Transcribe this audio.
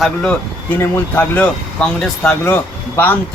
থাকলো, তৃণমূল থাকলো, কংগ্রেস থাকলো, বাম।